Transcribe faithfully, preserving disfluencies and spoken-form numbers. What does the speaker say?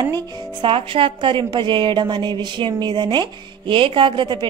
సాక్షాత్కరింపజేయడం అనే విషయం మీదనే ఏకాగ్రత.